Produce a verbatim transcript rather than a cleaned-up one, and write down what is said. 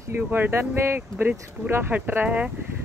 ल्यूवर्डन में ब्रिज पूरा हट रहा है।